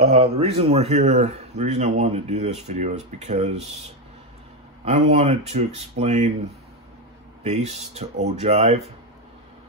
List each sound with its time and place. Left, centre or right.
0.0 s speech: right
4.8 s speech: right
7.4 s speech: right